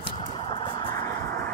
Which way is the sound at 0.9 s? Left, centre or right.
Left.